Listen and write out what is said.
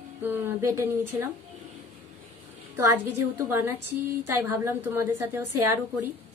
বেটে নিয়েছিলাম। তো আজকে যেহেতু বানাচ্ছি তাই ভাবলাম তোমাদের সাথেও শেয়ারও করি।